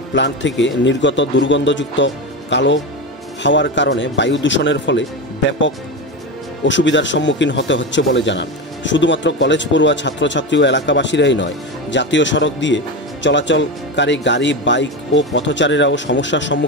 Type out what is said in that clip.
Plant থেকে নির্গত দুর্গন্ধযুক্ত কালো হাওয়ার কারণে বায়ু দূষণের ফলে ব্যাপক অসুবিধার সম্মুখীন হতে হচ্ছে বলে জানান। শুধুমাত্র কলেজ পড়ুয়া ছাত্রছাত্রী ও এলাকাবাসীরাই নয়, জাতীয় সড়ক দিয়ে চলাচলকারী গাড়ি, বাইক ও পথচারীরাও সমস্যার সম্মুখীন।